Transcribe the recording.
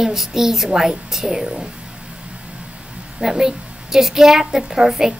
Change these white too. Let me just get at the perfect